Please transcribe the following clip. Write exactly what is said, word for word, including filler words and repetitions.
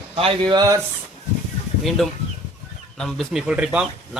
Hi viewers, மீண்டும் நம் Bismi poultry farm.